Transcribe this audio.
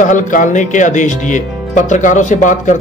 हल निकालने के आदेश दिए। पत्रकारों से बात करते।